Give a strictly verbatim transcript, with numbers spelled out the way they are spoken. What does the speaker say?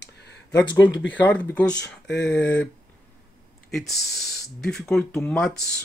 That's going to be hard because uh, it's difficult to match.